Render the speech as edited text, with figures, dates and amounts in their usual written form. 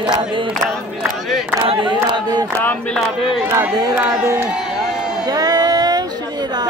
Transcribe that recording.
Radhe Radhe Radhe Shyam मिला दे। राधे राधे। जय श्री राम।